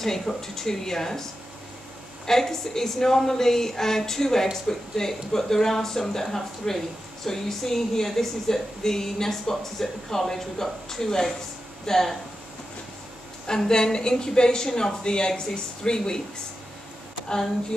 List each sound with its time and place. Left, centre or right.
0.0 s speech: centre
2.2 s speech: centre
13.5 s speech: centre
17.3 s speech: centre